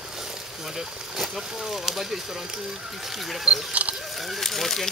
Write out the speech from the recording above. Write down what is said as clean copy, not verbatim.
200. Singapore, our budget is around 250 boleh dapat. Bawah 300.